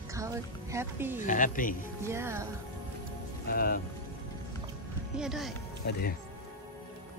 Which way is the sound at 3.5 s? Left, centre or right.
Left.